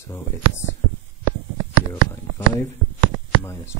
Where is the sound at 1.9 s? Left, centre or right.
Left.